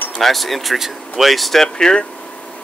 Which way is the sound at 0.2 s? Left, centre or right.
Centre.